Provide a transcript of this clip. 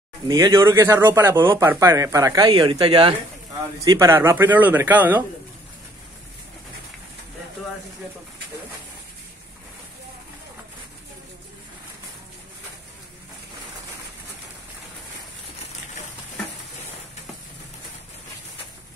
Miguel, yo creo que esa ropa la podemos para acá y ahorita ya... Sí, para armar primero los mercados, ¿no?